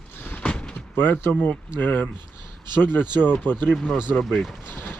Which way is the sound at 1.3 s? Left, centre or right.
Left.